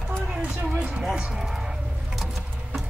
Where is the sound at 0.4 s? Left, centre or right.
Right.